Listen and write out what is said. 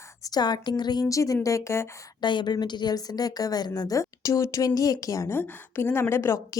Starting range ഇതിന്റെയൊക്കെ ഡയബിൾ മെറ്റീരിയൽസിന്റെ ഒക്കെ വരുന്നത് 220 ഒക്കെയാണ്. പിന്നെ നമ്മുടെ.